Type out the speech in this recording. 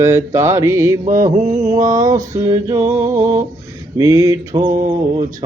તારી બહુ આસ જો મીઠો.